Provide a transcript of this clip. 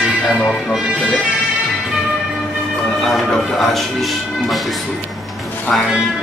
And Orthodontic Clinic. I'm Dr. Ashish Matisu. I am